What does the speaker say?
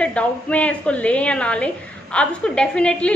Doubt में है इसको लें या ना लें, आप इसको डेफिनेटली।